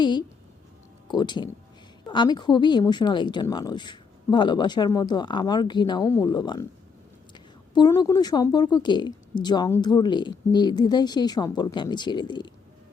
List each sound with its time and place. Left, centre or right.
0.0 s a woman's voice: centre